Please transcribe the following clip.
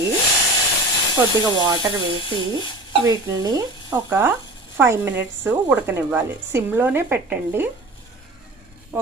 కొద్దిగా వాటర్ వేసి వీటిని ఒక 5 మినిట్స్ ఉడకనివ్వాలి. సిమ్లోనే పెట్టండి.